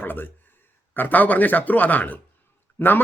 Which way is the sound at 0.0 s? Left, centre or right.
Left.